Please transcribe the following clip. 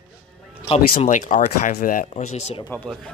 Probably some, like, archive of that, or at least to the public.